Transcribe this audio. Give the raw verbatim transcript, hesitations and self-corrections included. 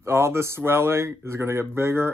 All the swelling is gonna get bigger.